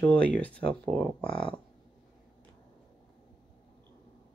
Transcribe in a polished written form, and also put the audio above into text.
Enjoy yourself for a while.